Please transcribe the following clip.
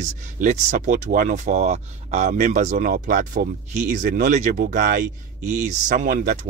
Let's support one of our members on our platform. He is a knowledgeable guy. He is someone that